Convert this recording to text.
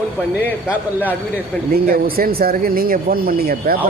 பண்ணி பேப்பரில் அட்வர்டைஸ்மெண்ட். நீங்கள் உசேன் சாருக்கு நீங்கள் ஃபோன் பண்ணீங்க, பேப்பர்.